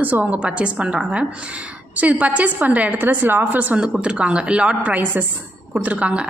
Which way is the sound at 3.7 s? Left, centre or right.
Centre.